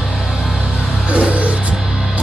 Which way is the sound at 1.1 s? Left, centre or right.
Right.